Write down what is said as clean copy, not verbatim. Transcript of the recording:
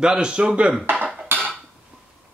That is so good.